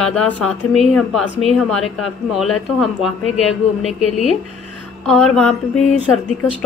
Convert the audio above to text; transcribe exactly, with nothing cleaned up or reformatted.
ज़्यादा साथ में ही हम पास में ही हमारे काफ़ी मॉल है, तो हम वहाँ पे गए घूमने के लिए। और वहाँ पे भी सर्दी का।